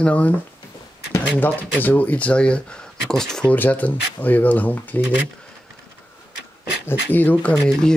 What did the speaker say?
Hangen. En dat is ook iets dat je kost voorzetten als je wil gaan kleden. En hier ook kan je hier.